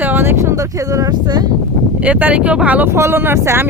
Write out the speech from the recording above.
অনেক সুন্দর খেজুর আসছে, এ তারিখেও ভালো ফলন আসছে। আমি।